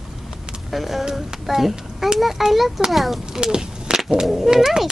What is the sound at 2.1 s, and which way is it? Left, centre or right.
Speech, centre.